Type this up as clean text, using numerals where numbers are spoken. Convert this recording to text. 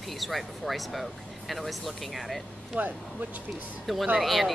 Piece right before I spoke, and I was looking at it. What? Which piece? The one that Andy.